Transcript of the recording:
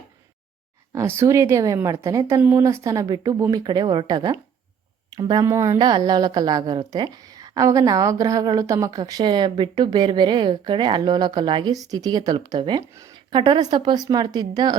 ಸೂರ್ಯದೇವ ಏನು ಮಾಡ್ತಾನೆ, ತನ್ನ ಮೂಲಸ್ಥಾನ ಬಿಟ್ಟು ಭೂಮಿ ಕಡೆ ಹೊರಟಾಗ ಬ್ರಹ್ಮಾಂಡ ಅಲ್ಲೋಲ ಕಲ್ಲಾಗಿರುತ್ತೆ. ಆವಾಗ ನವಗ್ರಹಗಳು ತಮ್ಮ ಕಕ್ಷೆ ಬಿಟ್ಟು ಬೇರೆ ಬೇರೆ ಕಡೆ ಅಲ್ಲೋಲ ಕಲ್ಲಾಗಿ ಸ್ಥಿತಿಗೆ ತಲುಪ್ತವೆ. ಕಠೋರ ತಪಸ್ಸು ಮಾಡ್ತಿದ್ದ.